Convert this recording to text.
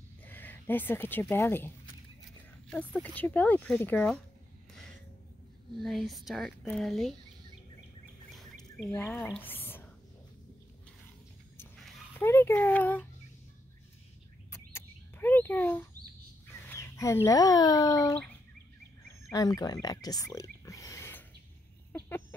Let's look at your belly. Let's look at your belly, pretty girl. Nice dark belly. Yes. Pretty girl. Pretty girl. Hello. I'm going back to sleep.